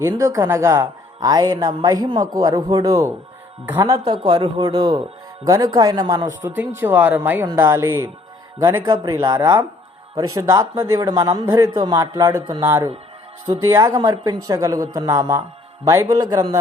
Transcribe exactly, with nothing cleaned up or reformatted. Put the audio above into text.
ఎందుకనగా ఆయన మహిమకు అర్హుడు, ఘనతకు అర్హుడు. గనుక ఆయన మనం స్తుతించు వారమై ఉండాలి. గనుక ప్రియులారా, పరిశుద్ధాత్మ దేవుడు మనందరితో మాట్లాడుతున్నారు. స్తుతియాగం అర్పించగలుగుతున్నామా? బైబిల్ గ్రంథం.